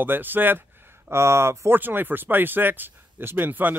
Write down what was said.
That said, fortunately for SpaceX, it's been funded.